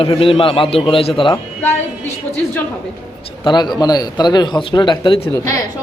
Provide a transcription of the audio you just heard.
Family মারধর করা হয়েছে তারা? প্রায় 20-25 জন হবে। তারা মানে তারা কি হসপিটালে ডাক্তারই ছিল? হ্যাঁ, সব।